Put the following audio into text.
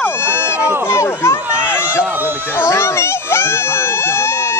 Took over and doing a fine job, let me tell you. Redneck doing a fine job.